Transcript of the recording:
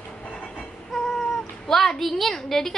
Wah, dingin. Jadi